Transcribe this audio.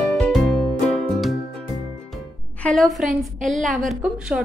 hello friends, എല്ലാവർക്കും short